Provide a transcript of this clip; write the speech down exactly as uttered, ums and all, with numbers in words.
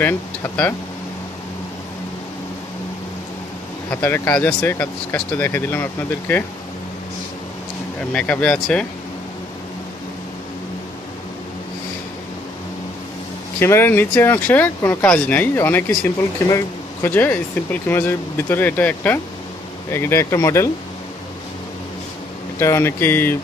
হাতা, হাতার কাজ আছে, কাজটা দেখে দিলাম আপনাদেরকে। মেকআপে আছে। খিমারের নিচের অংশে কোনো কাজ নাই। অনেকেই সিম্পল খিমার খোঁজে, এই সিম্পল খিমারের ভিতরে এটা একটা এটা একটা মডেল, এটা অনেকেই।